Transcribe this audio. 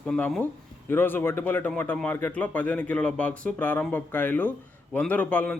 తెలుసుకుందాము. ఈరోజు వడ్డిపల్లి టమోటా మార్కెట్లో 15 కిలోల బాక్సు ప్రారంభ కాయలు 100 రూపాయల నుంచి.